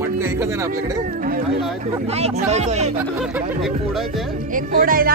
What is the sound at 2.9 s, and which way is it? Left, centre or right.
Music, centre.